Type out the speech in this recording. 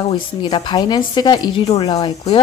있습니다. 바이낸스가 1위로 올라와 있고요.